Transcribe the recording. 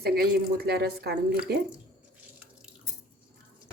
सगळे लिंबूतला रस काढून घेते.